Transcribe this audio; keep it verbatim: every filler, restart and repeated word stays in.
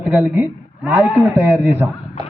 కలిగి నాయకులను తయారు చేశాం.